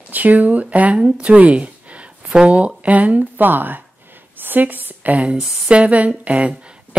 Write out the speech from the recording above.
2 and 3, 4 and 5, 6 and 7 and.